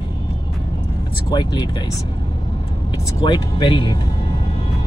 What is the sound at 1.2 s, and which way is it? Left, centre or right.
Speech, centre.